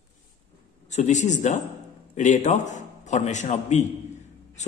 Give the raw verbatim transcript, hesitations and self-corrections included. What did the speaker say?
So this is the rate of formation of B. So